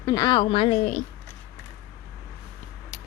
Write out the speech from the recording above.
มันอ้าออกมาเลย